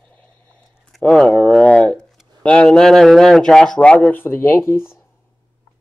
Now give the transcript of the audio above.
All right. 9 of 999, Josh Rogers for the Yankees.